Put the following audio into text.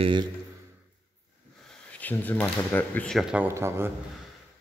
İkinci mərtəbədə 3 yataq otağı.